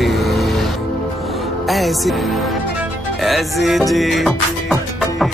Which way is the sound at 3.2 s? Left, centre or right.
Centre.